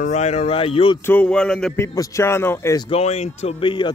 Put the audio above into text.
All right, all right. YouTube, well, on the People's Channel is going to be a